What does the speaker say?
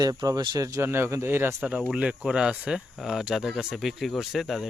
প্রবেশের জন্য কিন্তু এই রাস্তাটা উল্লেখ করা আছে, যাদের কাছে বিক্রি করছে তাদের।